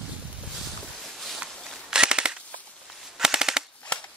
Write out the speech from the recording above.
(no speech)